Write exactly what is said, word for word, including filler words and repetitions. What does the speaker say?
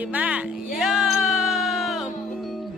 Ba, vô.